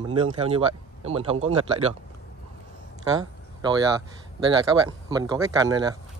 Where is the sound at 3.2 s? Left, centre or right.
Centre.